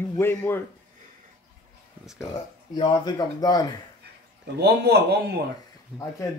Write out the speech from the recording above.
Way more. Let's go. Yo, I think I'm done. One more, one more. I can't.